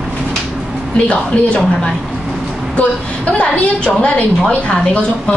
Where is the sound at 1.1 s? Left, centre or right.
Centre.